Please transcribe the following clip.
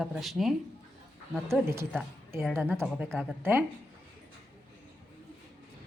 ಪ್ರಶ್ನೆ ಮತ್ತು ಲಿಖಿತ ಎರಡನ್ನು ತಗೋಬೇಕಾಗತ್ತೆ.